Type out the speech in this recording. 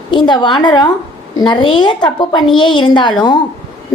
இந்த வானரம் நிறைய தப்பு பண்ணியே இருந்தாலும்.